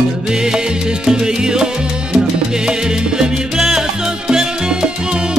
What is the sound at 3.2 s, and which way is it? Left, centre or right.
Salsa music, centre.